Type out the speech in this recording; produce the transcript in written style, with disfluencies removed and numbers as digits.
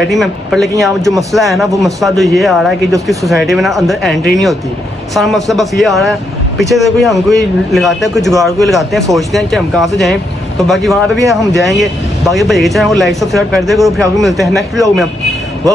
में। पर लेकिन यहाँ जो मसला है ना, वो मसला जो ये आ रहा है कि जो उसकी सोसाइटी में ना अंदर एंट्री नहीं होती। सारा मसला बस ये आ रहा है, पीछे से कोई हम कोई लगाते हैं, कोई जुगाड़ कोई लगाते हैं, सोचते हैं कि हम कहाँ से जाएँ, तो बाकी वहाँ पे भी हम जाएंगे। बाकी भाई के चैनल को लाइक सब्सक्राइब कर दे करो, फिर आपको मिलते हैं नेक्स्ट व्लॉग में।